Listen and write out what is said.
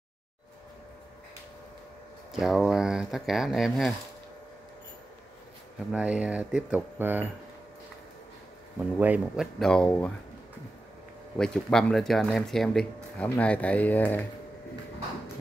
Chào tất cả anh em ha. Hôm nay tiếp tục mình quay một ít đồ, quay chuột băm lên cho anh em xem đi. Hôm nay tại.